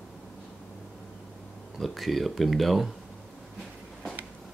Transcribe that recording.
Okay, up him down.